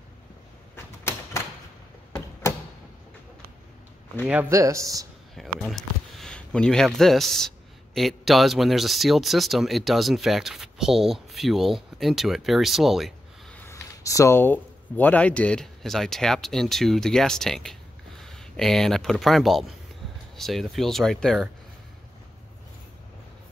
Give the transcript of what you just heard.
When you have this, it does, when there's a sealed system, it does in fact pull fuel into it very slowly. So what I did is I tapped into the gas tank and I put a prime bulb. Say the fuel's right there.